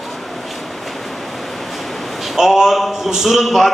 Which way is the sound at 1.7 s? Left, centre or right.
Centre.